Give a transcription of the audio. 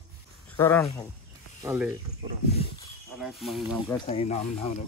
शरण हो। अलेख। अलेख महिमा गोसाई नाम धाम।